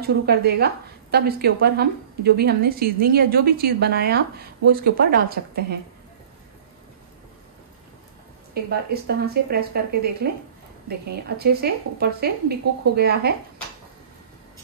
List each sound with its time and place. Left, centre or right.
0.0 s a woman's voice: right
8.5 s a woman's voice: right